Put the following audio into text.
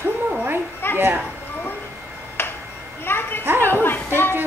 Two more, right? That's Yeah. How did you